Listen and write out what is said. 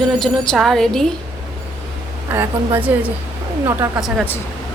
জন্য চা রেডি। আর এখন বাজে এই যে 9টার কাছাকাছি।